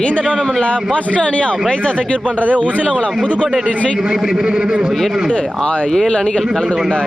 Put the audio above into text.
இந்த டோர்னமெண்ட்டில் ஃபர்ஸ்ட் அணியாக ப்ரைஸை செக்யூர் பண்ணுறது உசிலங்குளம், புதுக்கோட்டை டிஸ்ட்ரிக்ட். 8 7 அணிகள் கலந்து கொண்ட